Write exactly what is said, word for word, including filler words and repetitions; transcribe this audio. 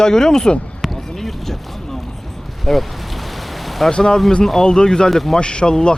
Ya görüyor musun? Ağzını yırtacak lan namussuz. Evet. Ersan abimizin aldığı güzellik maşallah.